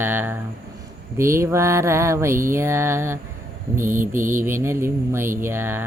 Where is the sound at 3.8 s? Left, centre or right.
Right.